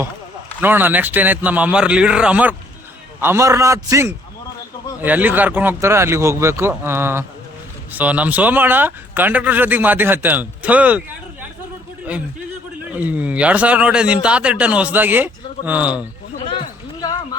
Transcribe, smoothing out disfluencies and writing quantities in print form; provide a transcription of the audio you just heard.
ನೋಡೋಣ ನೆಕ್ಸ್ಟ್ ಏನಾಯ್ತು. ನಮ್ಮ ಅಮರ್ ಲೀಡರ್ ಅಮರ್ನಾಥ್ ಸಿಂಗ್ ಎಲ್ಲಿಗೆ ಕರ್ಕೊಂಡು ಹೋಗ್ತಾರ ಅಲ್ಲಿಗೆ ಹೋಗ್ಬೇಕು. ಸೊ ನಮ್ಮ ಸೋಮಣ್ಣ ಕಂಡಕ್ಟರ್ ಜೊತೆಗೆ ಮಾತಿಗೆ ಹತ್ತಾನ. ಥೂ, 2000 ನೋಡಿ ನಿಮ್ಮ ತಾತ ಇಟ್ಟನು ಹೊಸದಾಗಿ. ಹಾಂ.